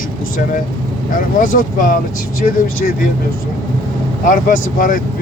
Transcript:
Bu sene. Yani mazot pahalı, çiftçiye de bir şey diyemiyorsun. Arpası para etmiyor.